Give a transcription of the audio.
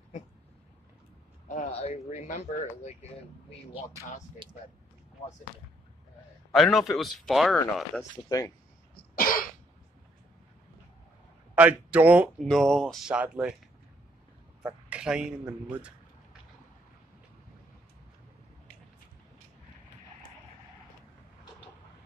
I remember, like, we walked past it, but was it? I don't know if it was far or not. That's the thing. I don't know, sadly. For crying in the mud.